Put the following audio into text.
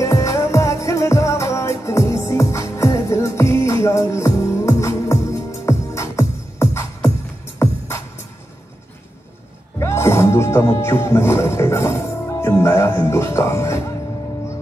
मैं खिल जावां इतनी सी है दिल की आरज़ू। ये हिंदुस्तान चुप नहीं बैठेगा, ये नया हिंदुस्तान है।